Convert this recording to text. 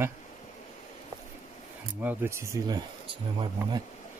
Nu mai au deciziile cele mai bune.